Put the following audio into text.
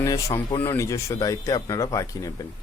সম্পূর্ণ নিজস্ব দায়িত্বে আপনারা পাখি নেবেন।